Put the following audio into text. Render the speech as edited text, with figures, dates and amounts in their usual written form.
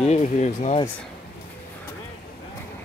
View here is nice.